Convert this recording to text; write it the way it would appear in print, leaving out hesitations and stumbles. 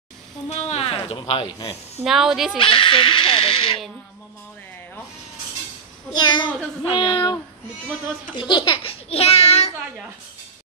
猫猫啊！怎么拍？哎。 Now this is the same cat again. 猫猫嘞，哦。我这个猫好像是善良的，你怎么声音沙哑？